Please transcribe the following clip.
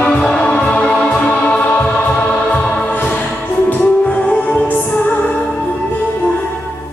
Întuneric sau lumină.